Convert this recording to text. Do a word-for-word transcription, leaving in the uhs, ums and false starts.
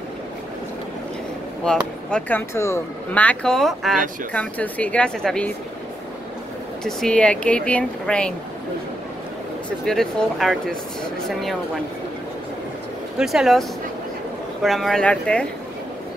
Well, welcome to Maco. Uh, Gracias. Come to see, gracias David, to see uh, Gavin Rain. It's a beautiful artist. It's a new one. Dulce Los, por amor al arte.